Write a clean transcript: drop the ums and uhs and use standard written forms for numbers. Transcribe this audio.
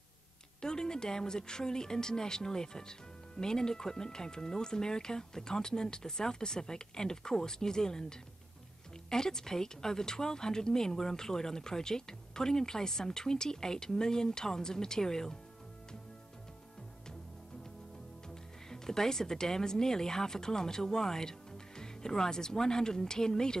Building the dam was a truly international effort. Men and equipment came from North America, the continent, the South Pacific and, of course, New Zealand. At its peak, over 1,200 men were employed on the project, putting in place some 28 million tonnes of material. The base of the dam is nearly half a kilometre wide. It rises 110 metres.